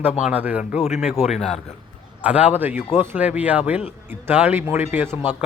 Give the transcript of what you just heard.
சொந்தமானது என்று உரிமை கோரினார்கள். அதாவது யுகோஸ்லேவியாவில் இத்தாலி மொழி பேசும் மக்கள்.